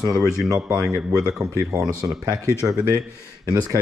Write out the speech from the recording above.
In other words, you're not buying it with a complete harness and a package over there. In this case,